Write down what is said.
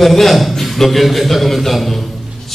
Verdad lo que él está comentando.